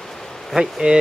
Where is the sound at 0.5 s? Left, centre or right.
Centre.